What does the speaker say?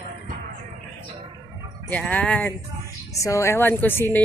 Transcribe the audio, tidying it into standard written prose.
Yan. So, ewan ko sino.